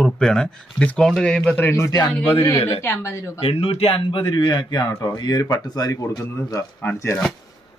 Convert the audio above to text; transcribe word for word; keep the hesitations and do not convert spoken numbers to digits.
റുപ്യാണ്. Discount കഴിയുമ്പോ എത്ര? എണ്ണൂറ്റി അൻപത് രൂപയല്ലേ? എണ്ണൂറ്റി അമ്പത് രൂപ. എണ്ണൂറ്റി അൻപത് രൂപയൊക്കെയാണ് കേട്ടോ ഈ ഒരു പട്ടുസാരി കൊടുക്കുന്നത്. ഇതാ കാണിച്ചു തരാം.